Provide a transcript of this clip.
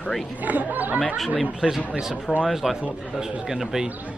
Creek. I'm actually pleasantly surprised. I thought that this was going to be